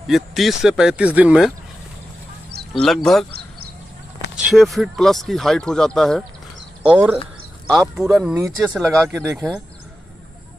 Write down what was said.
ये 30 से 35 दिन में लगभग 6 फीट प्लस की हाइट हो जाता है। और आप पूरा नीचे से लगा के देखें।